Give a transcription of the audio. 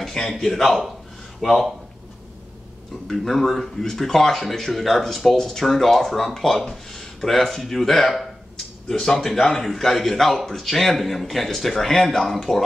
I can't get it out. Well, remember, use precaution. Make sure the garbage disposal is turned off or unplugged. But after you do that, there's something down here. We've got to get it out, but it's jammed in here. We can't just stick our hand down and pull it